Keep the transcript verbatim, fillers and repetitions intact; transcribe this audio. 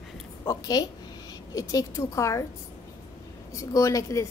Okay, you take two cards, you go like this.